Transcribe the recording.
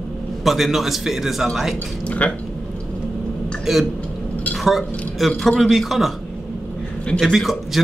But they're not as fitted as I like. Okay. It'd probably be Conor. Interesting.